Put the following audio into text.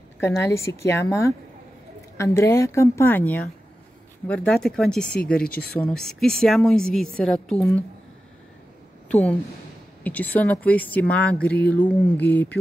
Il canale si chiama Andrea Campagna. Guardate quanti sigari ci sono. Qui siamo in Svizzera, Thun. Thun. E ci sono questi magri, lunghi, più